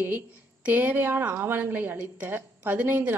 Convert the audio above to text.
தேவையான ஆவணங்களை அளித்த 15.